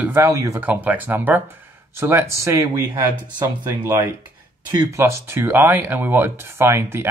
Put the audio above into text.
Value of a complex number. So let's say we had something like 2 plus 2i and we wanted to find the